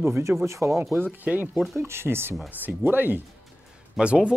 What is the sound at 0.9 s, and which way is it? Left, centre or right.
Speech, right.